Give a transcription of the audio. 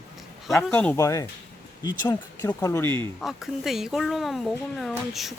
약간 오버해. 2000kcal. 아, 근데 이걸로만 먹으면 죽.